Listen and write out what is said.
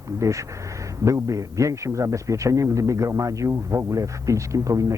Gdyż byłby większym zabezpieczeniem, gdyby gromadził w ogóle w Pilskim powinno